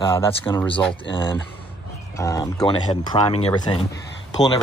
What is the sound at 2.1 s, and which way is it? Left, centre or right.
Speech, centre.